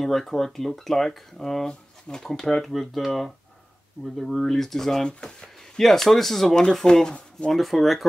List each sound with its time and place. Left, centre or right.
0.0 s speech: centre
7.5 s speech: centre